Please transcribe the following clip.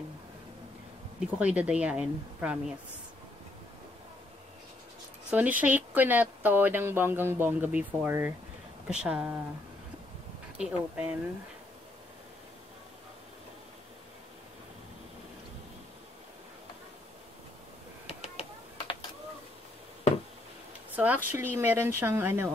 Di ko kayo dadayain. Promise. So, ni-shake ko na to ng bonggang-bongga before ko siya i-open. So, actually, meron siyang ano,